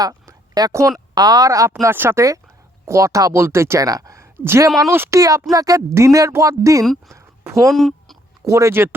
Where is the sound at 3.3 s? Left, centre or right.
Right.